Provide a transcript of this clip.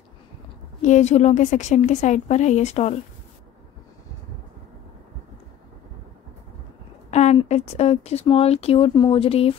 ये झूलों के सेक्शन के साइड पर है ये stall. And it's a small cute mojari.